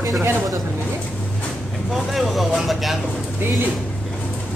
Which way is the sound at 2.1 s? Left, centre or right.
Centre.